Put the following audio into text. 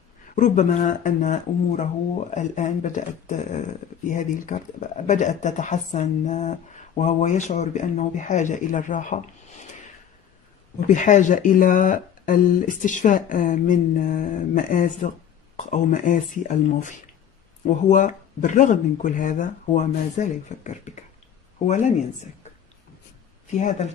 ربما أن أموره الآن بدأت في هذه الكارت بدأت تتحسن، وهو يشعر بأنه بحاجة إلى الراحة وبحاجة إلى الاستشفاء من مآزق أو مآسي الماضي، وهو بالرغم من كل هذا هو ما زال يفكر بك، هو لن ينساك. في هذا.